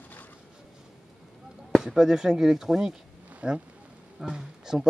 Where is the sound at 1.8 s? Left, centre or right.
Centre.